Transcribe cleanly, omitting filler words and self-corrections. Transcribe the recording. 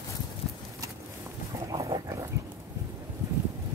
(no speech)